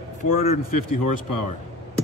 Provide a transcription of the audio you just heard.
450 horsepower.